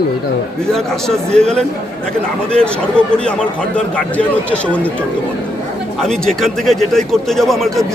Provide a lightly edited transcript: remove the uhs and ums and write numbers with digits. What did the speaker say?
বিধায়ক আশ্বাস দিয়ে গেলেন। দেখেন, আমাদের সর্বোপরি আমার খড়দার গার্জিয়ান হচ্ছে শোভনদেব চট্টোপাধ্যায়। আমি যেখান থেকে যেটাই করতে যাব আমার কাছে।